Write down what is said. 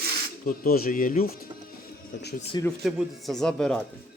Тут теж є люфт. Так що ці люфти будуться забирати.